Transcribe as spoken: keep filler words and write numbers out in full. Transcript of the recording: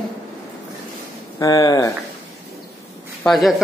É, fazer.